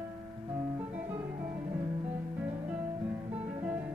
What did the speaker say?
(no speech)